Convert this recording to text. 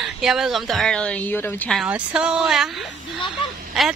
Yeah, welcome to our YouTube channel. So,